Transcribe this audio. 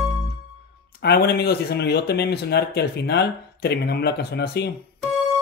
Ah, bueno amigos, y se me olvidó también mencionar que al final terminamos la canción así.